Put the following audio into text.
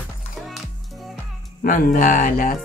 Mandalas.